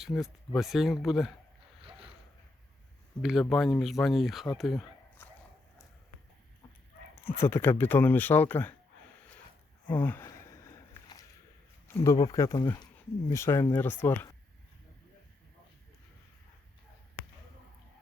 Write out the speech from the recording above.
Вниз басейн буде біля бані, між банею і хатою. Це така бетономішалка. О, до бобкета ми мішаємо раствор.